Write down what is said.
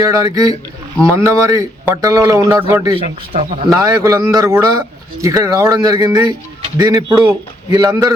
చేయడానికి మందమర్రి పట్టణంలో ఉన్నటువంటి నాయకులందరూ కూడా ఇక్కడ రావడం జరిగింది. దీన్ని ఇప్పుడు వీళ్ళందరూ.